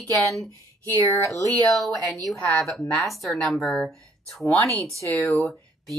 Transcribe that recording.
Weekend here, Leo, and you have master number 22.